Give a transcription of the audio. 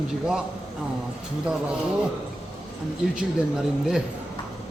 지가 2달하고 한 일주일 된 날인데.